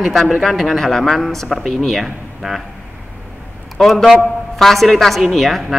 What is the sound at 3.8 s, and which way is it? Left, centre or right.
A man's voice, centre.